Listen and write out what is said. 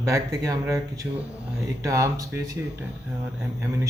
Bag থেকে আমরা কিছু একটা আর্মস পেয়েছি, একটা।